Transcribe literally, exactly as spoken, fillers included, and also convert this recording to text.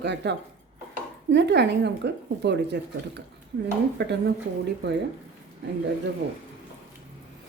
കേട്ടോ. എന്നിട്ട് വേണമെങ്കിൽ നമുക്ക് ഉപ്പ് പൊടി ചേർത്ത് കൊടുക്കാം. അല്ലെങ്കിൽ പെട്ടെന്ന് കൂടിപ്പോയാൽ അതിന്റെ ഇത് പോകും.